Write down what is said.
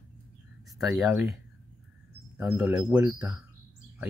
Esta llave dándole vuelta.